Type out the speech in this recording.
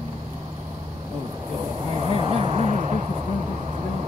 Oh, hang on, no, don't push it down, don't push it down.